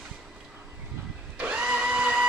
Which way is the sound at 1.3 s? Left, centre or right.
Right.